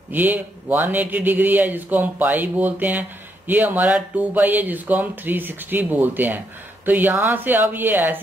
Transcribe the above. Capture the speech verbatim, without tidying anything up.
ये एक सौ अस्सी डिग्री है जिसको हम पाई बोलते हैं, ये हमारा टू पाई है जिसको हम तीन सौ साठ बोलते हैं। तो यहाँ से अब ये ऐसे।